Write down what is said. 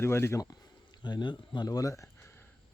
പരിപാലിക്കണം. അതിന് നല്ലപോലെ.